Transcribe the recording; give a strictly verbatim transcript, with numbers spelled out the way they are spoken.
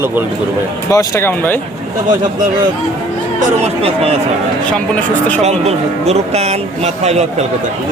Quality গরু ভাই। বয়সটা কেমন ভাই? এটা বয়স আপনার তেরো মাস প্লাস মাইনাস হবে। সম্পূর্ণ সুস্থ সবল। সম্পূর্ণ গরুর কান, মাথা এগুলো খেয়াল করে দেখেন।